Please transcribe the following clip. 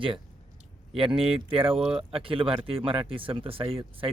यांनी 13वं अखिल भारतीय मराठी संत साहित्य.